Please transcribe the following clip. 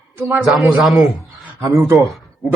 তোমার জামু, জামু, আমি উঠো।